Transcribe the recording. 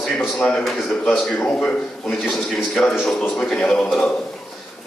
Свій персональний вихід з депутатської групи у Нетішинській міській раді шостого скликання Народна Рада.